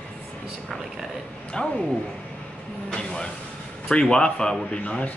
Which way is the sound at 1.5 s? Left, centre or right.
Centre.